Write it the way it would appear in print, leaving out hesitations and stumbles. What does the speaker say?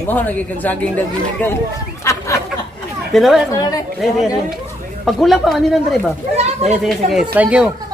Mo nagiging saging daw ginigay. Tilaw yan. Sige, sige, sige. Pag kulang pa, ano lang ba? Sige, sige, sige. Thank you.